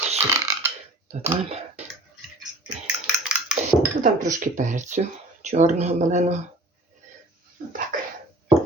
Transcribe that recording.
Все. То там. Ну, там трошки перцю чорного, меленого. Отак.